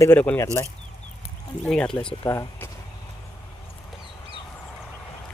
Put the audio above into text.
दगड कोण घातलाय? मी घातलाय स्वतः.